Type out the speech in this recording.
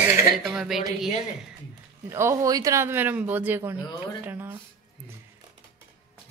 बैठ जाए, तो मैं बैठ गई। ओहो, इतना तो मेरे में बोझे कोनी टूटना।